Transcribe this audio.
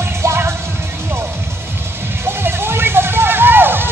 Down to your heels. Look at the boys in the front row.